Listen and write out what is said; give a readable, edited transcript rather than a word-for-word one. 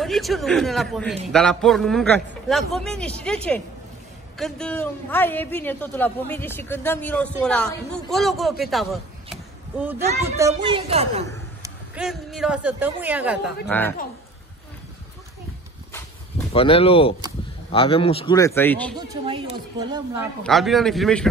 Nici eu nu mănânc la pomeni. Dar la porc nu mâncați? La pomeni, și de ce? Când hai, e bine totul la pomeni și când dă mirosul ăla, nu, colo, colo pe tavă. O dă cu tămâie, gata. Când miroasă tămâia, gata. Fănelu, avem mușchiuleț aici. O ducem aici, o spălăm la apă. Albina, ne filmezi pe